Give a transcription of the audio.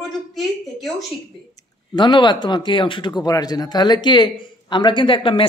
প্রযুক্তি থেকেও শিখবে। ধন্যবাদ তোমাকে এই অংশটুকু পড়ার জন্য। তাহলে কি আমরা কিন্তু একটা।